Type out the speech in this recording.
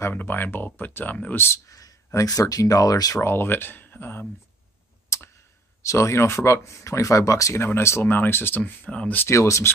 Having to buy in bulk, but it was, I think, $13 for all of it. So, you know, for about 25 bucks, you can have a nice little mounting system. The steel was some